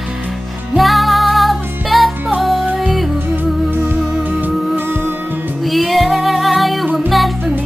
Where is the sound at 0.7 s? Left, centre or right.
Centre.